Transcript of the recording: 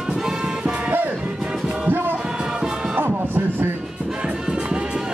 Hey, yema, abasese.